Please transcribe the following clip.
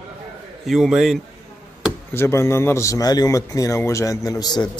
يومين جابها لنا نهار الجمعة، اليوم الاثنين هو جا عندنا الأستاذ.